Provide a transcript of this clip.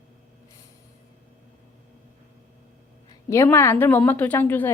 얘만 안 들면 엄마 도장 주세요.